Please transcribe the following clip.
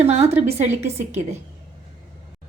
ಮಾತ್ರ ಬಿಸಾಡಲಿಕ್ಕೆ ಸಿಕ್ಕಿದೆ.